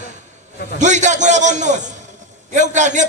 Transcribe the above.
दुईटा कुरा भन्नुहोस्, एउटा।